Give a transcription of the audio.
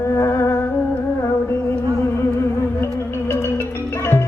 าวดิน